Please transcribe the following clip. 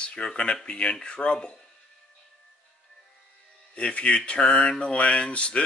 You're going to be in trouble. If you turn the lens this